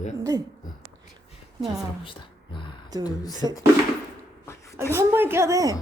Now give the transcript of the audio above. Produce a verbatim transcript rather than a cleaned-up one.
네. 자, 들어봅시다. 하나, 둘, 셋. 아, 이거 한 번에 깨야 돼.